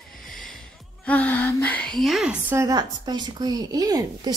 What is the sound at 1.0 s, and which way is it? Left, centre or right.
A woman's voice, centre.